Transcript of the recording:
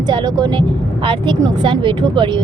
ચાલકોને આર્થિક નુકસાન વેઠવું પડ્યું.